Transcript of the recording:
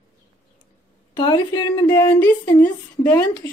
Tariflerimi beğendiyseniz beğen tuşuna